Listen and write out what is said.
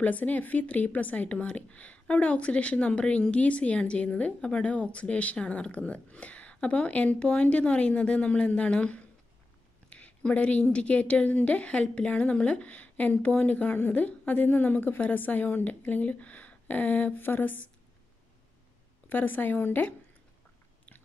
പ്ലസിന് Fe3+ ആയിട്ട് മാറി. അവിടെ oxidation number increase ചെയ്യുകയാണ് ചെയ്യുന്നത്. അപ്പോൾ അവിടെ ഓക്സിഡേഷനാണ് നടക്കുന്നത്. അപ്പോൾ എൻ പോയിൻ്റ് എന്ന് പറയുന്നത് നമ്മളെന്താണ്, ഇവിടെ ഒരു ഇൻഡിക്കേറ്ററിന്റെ ഹെൽപ്പിലാണ് നമ്മൾ എൻ പോയിൻ്റ് കാണുന്നത്. അതിൽ നിന്ന് നമുക്ക് ഫെറസ് അയോണിന്റെ അല്ലെങ്കിൽ ഫെറസ് അയോണിന്റെ